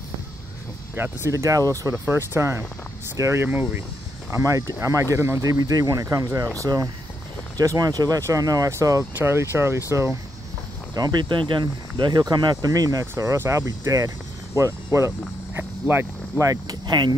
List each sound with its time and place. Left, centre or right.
0.9 s speech: right
1.3 s speech: right
2.0 s speech: right
4.3 s speech: right
5.5 s speech: right
9.1 s speech: right
11.0 s speech: right
13.0 s speech: right
16.4 s speech: right